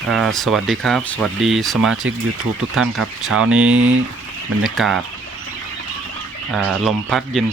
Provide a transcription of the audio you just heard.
สวัสดีครับ สวัสดีสมาชิก YouTube ทุกท่านครับ เช้านี้บรรยากาศ ลมพัดเย็น